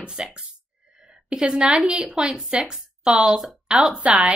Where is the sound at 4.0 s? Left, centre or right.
Right.